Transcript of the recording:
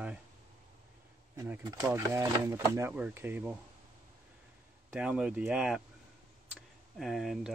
And I can plug that in with the network cable, download the app, and